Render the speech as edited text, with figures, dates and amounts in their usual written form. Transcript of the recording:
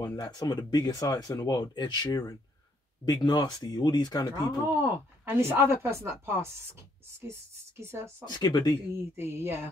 Like some of the biggest artists in the world, Ed Sheeran, Big Nasty, all these kind of people. Oh, and this other person that passed, Skibadee. Yeah.